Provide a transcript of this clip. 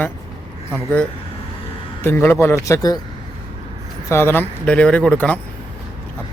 നമുക്ക് തിങ്കൾ പുലർച്ചയ്ക്ക് സാധനം ഡെലിവറി കൊടുക്കണം.